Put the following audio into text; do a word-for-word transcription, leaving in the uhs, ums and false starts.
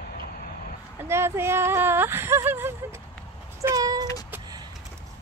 안녕하세요. 짠!